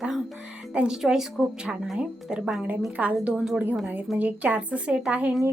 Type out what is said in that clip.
त्यांची चॉईस खूप छान आहे. तर बांगड्या मी काल दोन जोड घेऊन आले, म्हणजे एक चारचं सेट आहे आणि.